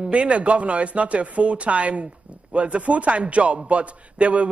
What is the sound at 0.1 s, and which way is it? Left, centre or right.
A man's voice, right.